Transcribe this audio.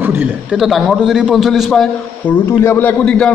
সুধিলে, তেতিয়া ডাঙৰটো যদি 45 পায়, সৰুটো উলিয়াবলৈ একো দিগদাৰ।